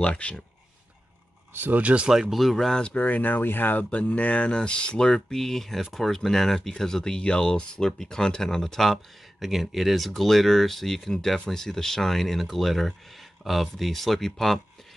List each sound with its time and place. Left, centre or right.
0.0 s speech: centre
1.5 s speech: right
1.8 s speech: right
2.0 s speech: centre
2.8 s speech: left
3.9 s speech: left; by 14.6 s centre